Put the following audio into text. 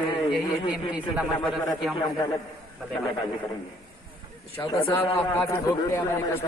यही टीम की सलाह मशवरा थी कि हम पहले बल्लेबाजी करेंगे। शौकत साहब, आप काफ़ी लोकप्रिय हमारे।